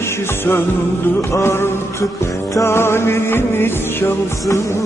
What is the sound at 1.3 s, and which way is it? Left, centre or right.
Music, left.